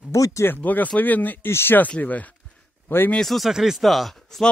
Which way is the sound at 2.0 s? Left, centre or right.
Left.